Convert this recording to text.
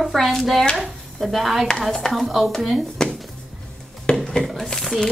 Friend there. The bag has come open. Let's see.